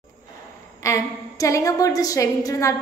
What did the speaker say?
And telling about this Rabindranath